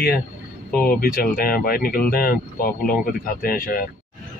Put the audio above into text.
है। तो अभी चलते हैं, बाहर निकलते हैं तो आप लोगों को दिखाते हैं शहर।